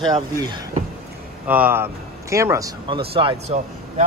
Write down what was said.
Have the cameras on the side, so that